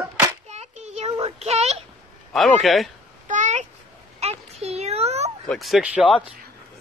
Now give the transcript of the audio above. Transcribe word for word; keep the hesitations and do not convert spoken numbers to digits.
Daddy, you okay? I'm okay. But at you? Like six shots.